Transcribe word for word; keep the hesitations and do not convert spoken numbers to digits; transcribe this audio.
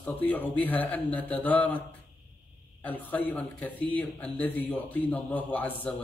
نستطيع بها أن نتدارك الخير الكثير الذي يعطينا الله عز وجل.